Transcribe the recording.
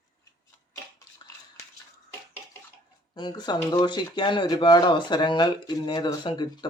നിങ്ങൾക്ക് സന്തോഷിക്കാൻ ഒരുപാട് അവസരങ്ങൾ ഇന്നേ ദിവസം കിട്ടും.